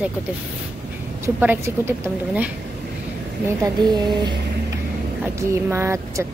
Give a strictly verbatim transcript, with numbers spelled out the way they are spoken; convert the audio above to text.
Eksekutif, super eksekutif teman-teman ya. Ini tadi lagi macet.